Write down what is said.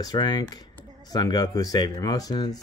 S rank. Son Goku, Save Your Emotions.